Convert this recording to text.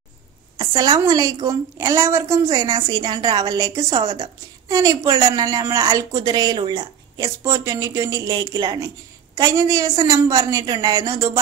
അസ്സലാമു അലൈക്കും, എല്ലാവർക്കും സൈന സീറ്റ് ആൻഡ് ട്രാവലിലേക്ക് സ്വാഗതം. ഞാനിപ്പോൾ പറഞ്ഞാൽ നമ്മൾ അൽഖുദ്രയിലുള്ള എക്സ്പോ 2020 ലേക്കിലാണ്. കഴിഞ്ഞ ദിവസം ഞാൻ പറഞ്ഞിട്ടുണ്ടായിരുന്നു.